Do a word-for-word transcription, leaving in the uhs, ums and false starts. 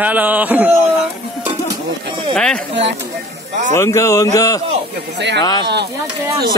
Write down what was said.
Hello，哎，文哥，文哥，啊。不要这样。